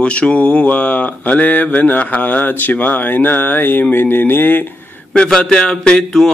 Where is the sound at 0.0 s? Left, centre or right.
Left.